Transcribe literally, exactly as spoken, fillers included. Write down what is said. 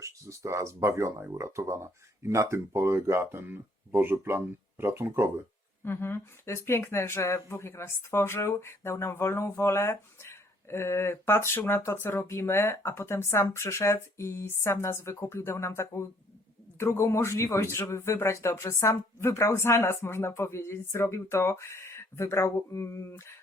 Została zbawiona i uratowana. I na tym polega ten Boży plan ratunkowy. Mhm. To jest piękne, że Bóg jak nas stworzył, dał nam wolną wolę, yy, patrzył na to, co robimy, a potem sam przyszedł i sam nas wykupił, dał nam taką drugą możliwość, żeby wybrać dobrze. Sam wybrał za nas, można powiedzieć. Zrobił to, wybrał mm,